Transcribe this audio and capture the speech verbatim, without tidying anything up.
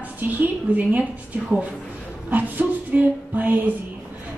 Стихи, где нет стихов. Отсутствие поэзии.